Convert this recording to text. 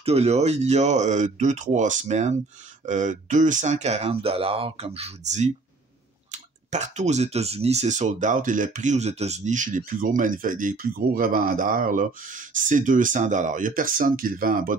Couteau-là, il y a 2, 3 semaines, 240 dollars, comme je vous dis. Partout aux États-Unis, c'est sold out et le prix aux États-Unis chez les plus gros revendeurs, là, c'est 200 dollars. Il n'y a personne qui le vend en bas.